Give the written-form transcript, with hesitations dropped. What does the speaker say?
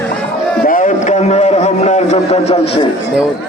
দাউদকান্দি আর হোমনার যুদ্ধ চলছে।